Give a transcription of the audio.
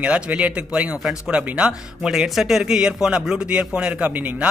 ஏதாச்சும் வெளியே இடத்துக்கு போறீங்க உங்க ஃப்ரெண்ட்ஸ் கூட அப்படின்னா உங்கள்ட்ட ஹெட்செட் இருக்கு, earphone, Bluetooth earphone இருக்கு அப்படின்னா.